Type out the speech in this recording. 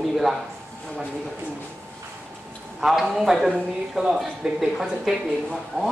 มีเวลาวันนี้กับพรุ่งนี้ ทำไปจนนี้ก็เด็กๆเขาจะ get เองว่าอ๋อ